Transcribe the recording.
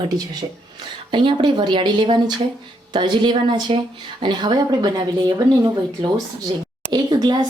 ઘટી જશે. અહીંયા આપણે વરિયાળી લેવાની છે, તજ લેવાના છે અને હવે આપણે બનાવી લઈએ બંનેનું weight loss drink. એક ગ્લાસ.